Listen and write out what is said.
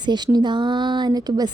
ಎಷ್ಟು ನಿಧಾನಕ್ಕೆ ಬಸ್.